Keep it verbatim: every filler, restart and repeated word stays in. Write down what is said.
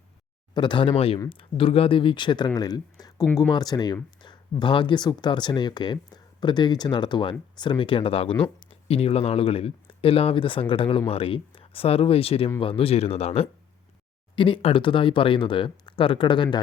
പ്രധാനമായും ദുർഗാദേവി ക്ഷേത്രങ്ങളിൽ കുങ്കുമാർച്ചനയും ഭാഗ്യസൂക്താർച്ചനയൊക്കെ പ്രത്യേകിച്ച് നടത്തുവാൻ ശ്രമിക്കേണ്ടതാകുന്നു. ഇനിയുള്ള നാളുകളിൽ എല്ലാവിധ സങ്കടങ്ങളും മാറി സർവൈശ്വര്യം വന്നു ചേരുന്നതാണ്. ഇനി അടുത്തതായി പറയുന്നത് കർക്കടകൻ.